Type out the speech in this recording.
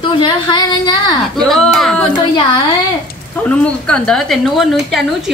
Tôi sẽ hay đấy nhá. Tôi già ấy. Thôi nó mua cần tới tiền nó cha nó chỉ.